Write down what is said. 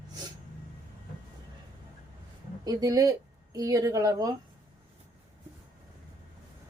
ഇതിൽ ഈ ഒരു കളറും.